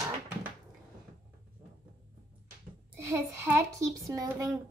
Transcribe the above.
His head keeps moving.